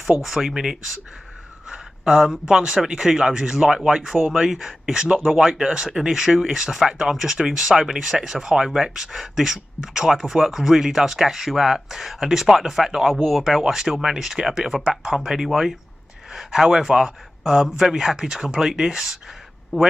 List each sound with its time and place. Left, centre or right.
0.0 s speech: centre
1.7 s speech: centre
5.0 s speech: centre